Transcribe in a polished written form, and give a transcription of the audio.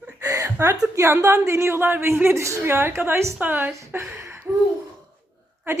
Artık yandan deniyorlar ve yine düşmüyor arkadaşlar. Hadi.